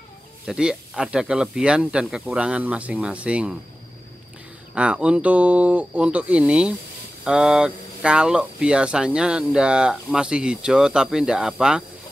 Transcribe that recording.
Jadi ada kelebihan dan kekurangan masing-masing. Nah, untuk ini kalau biasanya ndak masih hijau tapi ndak apa.